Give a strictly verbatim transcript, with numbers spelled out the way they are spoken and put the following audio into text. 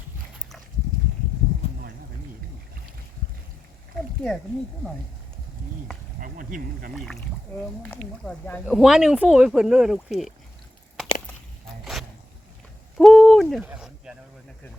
มันหน่อยมันก็มี ต้นเตี้ยก็มีตัวหน่อย นี่เอามันหิมมันก็มี เออมันมันก็ใหญ่ หัวหนึ่งฟูไปผลเลยลูกพี่ พูน ผมเปลี่ยนเอาไว้นั่นคือ